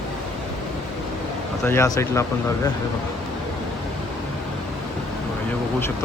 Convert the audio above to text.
आता या साईडला आपण जाऊया. हे बघा, हे बघू शकता.